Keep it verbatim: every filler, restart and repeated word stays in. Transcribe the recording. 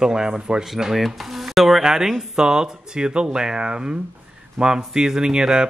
The lamb, unfortunately. So we're adding salt to the lamb. Mom's seasoning it up.